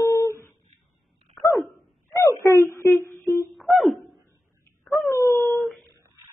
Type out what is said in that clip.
Kom. Hi, sy sussie, kom. Kom hier.